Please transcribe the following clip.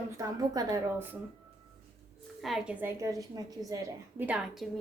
Videomuzdan bu kadar olsun. Herkese görüşmek üzere. Bir dahaki.